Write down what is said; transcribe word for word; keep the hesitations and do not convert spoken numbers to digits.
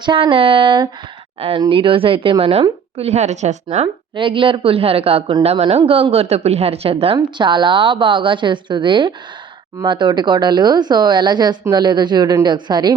Channel. And ఈరోజు అయితే మనం పులిహోర చేస్తున్నాం. రెగ్యులర్ పులిహోర కాకుండా మనం గోంగూరతో పులిహోర చేద్దాం. చాలా బాగా చేస్తుంది మా తోటి కోడలు. సో ఎలా చేస్తుందో లేదో చూడండి ఒకసారి.